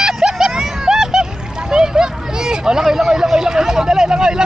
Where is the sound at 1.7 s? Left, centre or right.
Centre.